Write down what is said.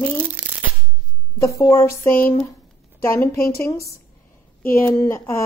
Me the four same diamond paintings in